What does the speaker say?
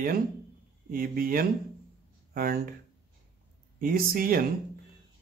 N, EBN and ECN.